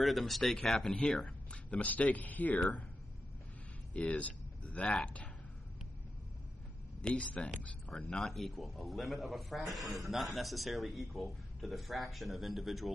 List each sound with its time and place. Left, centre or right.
0.0 s a man's voice: centre
1.2 s speech: left
3.9 s speech: left
7.0 s speech: centre
7.9 s a man's voice: centre